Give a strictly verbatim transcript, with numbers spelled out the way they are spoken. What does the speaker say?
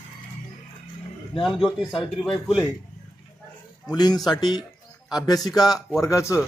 ज्ञानज्योती सावित्रीबाई फुले मुलींसाठी अभ्यासिका वर्गाचं.